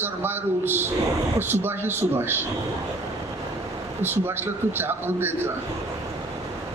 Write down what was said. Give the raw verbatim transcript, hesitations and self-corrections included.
Are my rules, पण Subhash is Subhash. सुभाषला तू चहा करून द्यायचा.